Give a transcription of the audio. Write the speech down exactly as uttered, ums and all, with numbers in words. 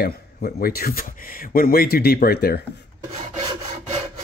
Went way too far, went way too deep right there.